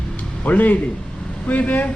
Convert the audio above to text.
Already. Pwede.